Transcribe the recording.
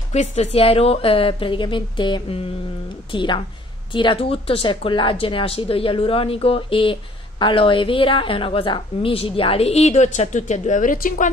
Questo siero praticamente tira tutto, c'è collagene, acido ialuronico e aloe vera, è una cosa micidiale. I doccia tutti a 2,50 euro.